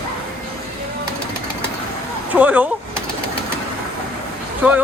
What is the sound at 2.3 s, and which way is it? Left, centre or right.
Speech, centre.